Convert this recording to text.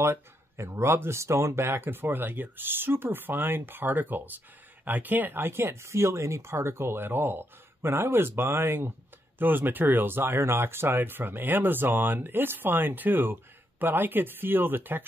And rub the stone back and forth, I get super fine particles. I can't feel any particle at all. When I was buying those materials, the iron oxide from Amazon, it's fine too, but I could feel the texture.